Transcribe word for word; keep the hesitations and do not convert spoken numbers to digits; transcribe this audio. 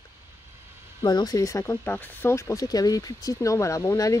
Bah non, c'est des cinquante par cent. Je pensais qu'il y avait les plus petites. Non, voilà. Bon, on a les